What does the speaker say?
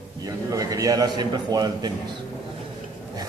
Yo lo que quería era siempre jugar al tenis.